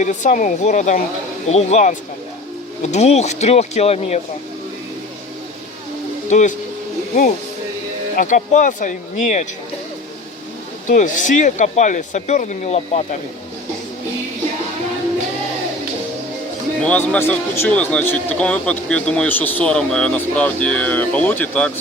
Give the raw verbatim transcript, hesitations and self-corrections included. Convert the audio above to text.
Перед самым городом Луганском. В двух-трех километрах. То есть, ну, окопаться им не о чем. То есть все копали саперными лопатами. Ну, вас меседж почули, значить, в такому випадку, я думаю, що сором е, насправді Балуті, так,